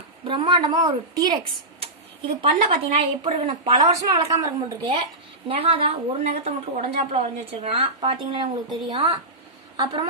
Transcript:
பிரம்மாண்டமாக ஒரு டீரெக்ஸ். இது பல்ல பார்த்தீங்கன்னா எப்படி இருக்குன்னு பல வருஷமாக வளர்க்காம இருக்க மாட்டிருக்கு. நெகாதான் ஒரு நகத்தை மட்டும் உடஞ்சாப்புல உடஞ்சி வச்சிருக்கான். பார்த்தீங்கன்னா உங்களுக்கு தெரியும். அப்புறமா.